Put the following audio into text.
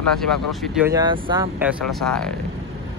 Nah, simak terus videonya sampai selesai.